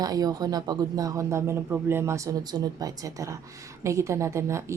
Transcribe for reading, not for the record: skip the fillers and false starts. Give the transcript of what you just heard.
Ayoko na, pagod na ako, ang dami ng problema, sunod-sunod pa, etc. Nakikita natin na.